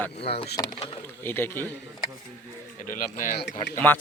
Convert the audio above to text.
লাউ শাক। এটা কি? এটা হলো আপনার মাছ।